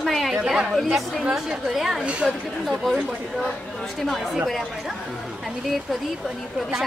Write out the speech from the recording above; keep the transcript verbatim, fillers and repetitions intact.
My idea, एलिसले initiate गरे अनि प्रदीपले पनि ल गरौँ भनेर होस्टेमा हैसी गरे भएर हामीले प्रदीप अनि प्रविशा।